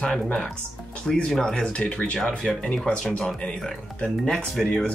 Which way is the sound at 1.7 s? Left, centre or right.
Left.